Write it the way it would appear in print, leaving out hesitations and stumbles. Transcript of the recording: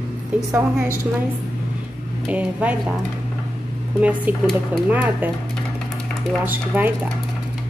Tem só um resto, mas vai dar. Como é a segunda camada, eu acho que vai dar.